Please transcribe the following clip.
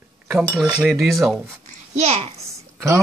Completely dissolved. Yes.